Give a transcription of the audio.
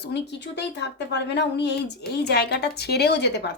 উনি কিছুতেই থাকতে পারবে না, উনি এই জায়গাটা ছেড়েও যেতে পারবে।